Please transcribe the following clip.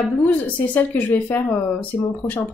La blouse, c'est celle que je vais faire, c'est mon prochain